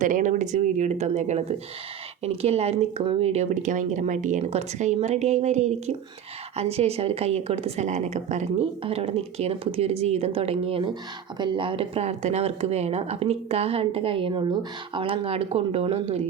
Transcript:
കുത്തനെയാണ് പിടിച്ച് വീഡിയോ എടുത്ത് തന്നേക്കണത്. എനിക്ക് എല്ലാവരും നിൽക്കുമ്പോൾ വീഡിയോ പിടിക്കാൻ ഭയങ്കര മടിയാണ്. കുറച്ച് കഴിയുമ്പോൾ റെഡിയായി വരുമായിരിക്കും. അതിനുശേഷം അവർ കയ്യൊക്കെ കൊടുത്ത് സലാനൊക്കെ പറഞ്ഞ് അവരവിടെ നിൽക്കുകയാണ്. പുതിയൊരു ജീവിതം തുടങ്ങിയാണ്. അപ്പോൾ എല്ലാവരുടെ പ്രാർത്ഥന അവർക്ക് വേണം. അപ്പോൾ നിക്കാഹായിട്ട് കഴിയണുള്ളൂ. അവളങ്ങാട് കൊണ്ടുപോകണമൊന്നുമില്ല.